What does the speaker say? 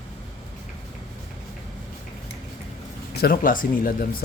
Sa anong klase nila dam sa